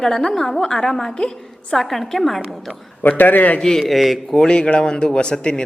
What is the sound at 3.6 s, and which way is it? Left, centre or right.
Speech, centre.